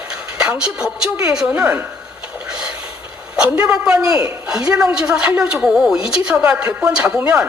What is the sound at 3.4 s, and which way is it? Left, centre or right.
A woman's voice, centre.